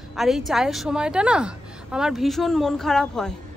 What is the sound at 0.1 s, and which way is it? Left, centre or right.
A woman's voice, centre.